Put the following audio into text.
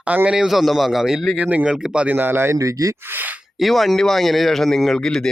അങ്ങനെയും സ്വന്തമാക്കാം. ഇല്ലെങ്കിൽ നിങ്ങൾക്ക് 14,000 രൂപയ്ക്ക് ഈ വണ്ടി വാങ്ങിയതിന് ശേഷം നിങ്ങൾക്ക്.